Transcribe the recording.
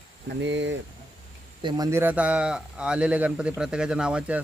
आणि ते मंदिरात आलेले गणपती प्रत्येकाच्या नावाचे.